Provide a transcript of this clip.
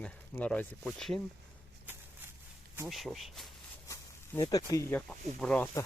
Наразі почин. Ну що ж, не такий, як у брата.